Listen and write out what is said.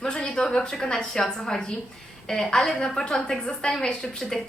Może niedługo przekonać się, o co chodzi. Ale na początek zostańmy jeszcze przy tych